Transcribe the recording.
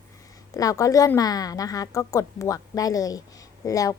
เราก็เลื่อนมานะคะ ก็กดบวกได้เลย แล้ว